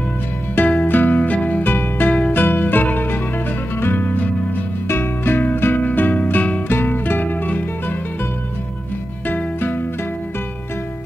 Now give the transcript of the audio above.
(no speech)